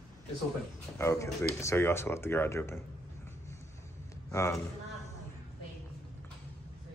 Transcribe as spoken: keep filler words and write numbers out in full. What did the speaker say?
It's open. Okay, so, so you also left the garage open. Um,